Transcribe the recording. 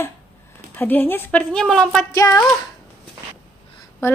Hadiahnya sepertinya melompat jauh.